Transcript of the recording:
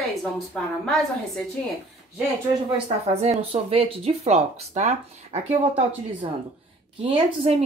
Vamos para mais uma receitinha? Gente, hoje eu vou estar fazendo um sorvete de flocos, tá? Aqui eu vou estar utilizando 500